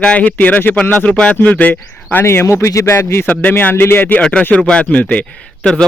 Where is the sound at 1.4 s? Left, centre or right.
Left.